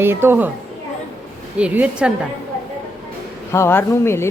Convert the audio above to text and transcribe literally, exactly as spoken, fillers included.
એ તો હ એ રહ્યું જ છે ને તાન હવારનું મેલી.